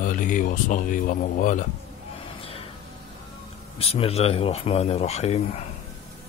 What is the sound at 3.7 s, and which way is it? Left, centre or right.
Speech, left.